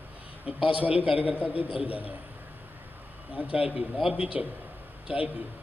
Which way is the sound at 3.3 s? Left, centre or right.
Right.